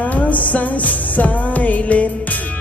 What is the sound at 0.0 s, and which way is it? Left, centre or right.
Music, left.